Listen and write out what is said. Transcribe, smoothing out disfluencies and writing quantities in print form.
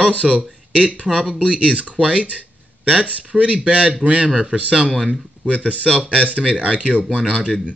Also, it probably is quite. That's pretty bad grammar for someone with a self-estimated IQ of 100.